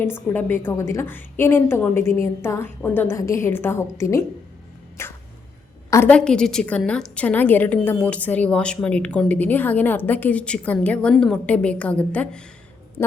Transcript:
ಕೂಡ ಬೇಕಾಗೋದಿಲ್ಲ. ಏನೇನು ತೊಗೊಂಡಿದ್ದೀನಿ ಅಂತ ಒಂದೊಂದು ಹಾಗೆ ಹೇಳ್ತಾ ಹೋಗ್ತೀನಿ. ಅರ್ಧ ಕೆಜಿ ಚಿಕನ್ನ ಚೆನ್ನಾಗಿ 2ರಿಂದ 3 ಸರಿ ವಾಶ್ ಮಾಡಿ ಇಟ್ಕೊಂಡಿದ್ದೀನಿ. ಹಾಗೆಯೇ ಅರ್ಧ ಕೆಜಿ ಚಿಕನ್ಗೆ ಒಂದು ಮೊಟ್ಟೆ ಬೇಕಾಗುತ್ತೆ.